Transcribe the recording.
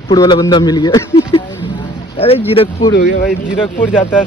वाला बंदा मिल गया। अरे जीरकपुर हो गया भाई, जीरकपुर जाता है।